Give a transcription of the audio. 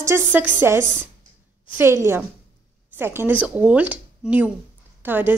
First is success, failure. Second is old, new. Third is